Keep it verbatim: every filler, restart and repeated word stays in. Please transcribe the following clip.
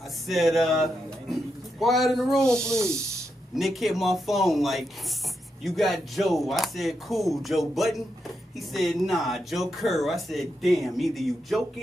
I said, uh... Quiet in the room, please. Nick hit my phone like, you got Joe. I said, cool, Joe Budden. He said, nah, Joe Kerr. I said, damn, either you joking.